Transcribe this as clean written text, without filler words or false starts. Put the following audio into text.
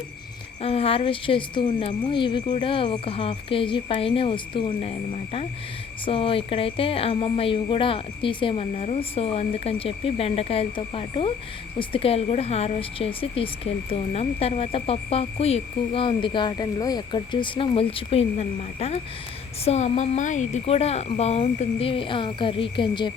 Harvest చేస్తూ ఉన్నాము. ఇవి కూడా ఒక హాఫ్ కేజీ పైనే వస్తూ ఉన్నాయన్నమాట. సో ఇక్కడైతే అమ్మమ్మ ఇవి కూడా తీసేయమన్నారు. సో అందుకని చెప్పి బెండకాయలతో పాటు ఉస్తికాయలు కూడా హార్వెస్ట్ చేసి తీసుకెళ్తూ ఉన్నాం. తర్వాత పప్పాకు ఎక్కువగా ఉంది గార్డెన్లో, ఎక్కడ చూసినా మొలిచిపోయిందనమాట. సో అమ్మమ్మ ఇది కూడా బాగుంటుంది కర్రీకి అని చెప్పి.